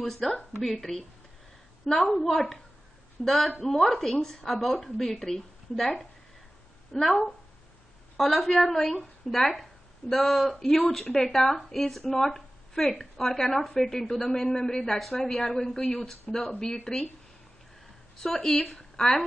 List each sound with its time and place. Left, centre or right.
0.0 s speech: centre
2.0 s a woman's voice: centre
18.2 s speech: centre